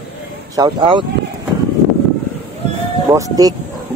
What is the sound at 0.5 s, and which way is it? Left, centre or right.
Speech, centre.